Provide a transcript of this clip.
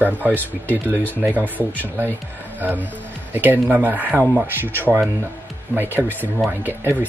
Post, we did lose an egg, unfortunately. Again, no matter how much you try and make everything right and get everything